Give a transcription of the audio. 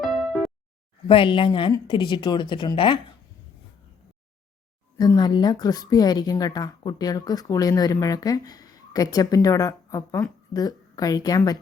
അപ്പോൾ എല്ലാം ഞാൻ തിരിച്ചിട്ട് കൊടുത്തിട്ടുണ്ട്. ഇത് നല്ല ക്രിസ്പി ആയിരിക്കും കേട്ടോ. കുട്ടികൾക്ക് സ്കൂളിൽ നിന്ന് വരുമ്പോഴൊക്കെ കെച്ചപ്പിന്റെ ഒപ്പം ഇത് കഴിക്കാൻ പറ്റും.